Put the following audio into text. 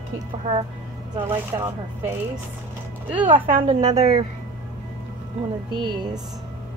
Keep for her, because I like that on her face. Ooh, I found another one of these.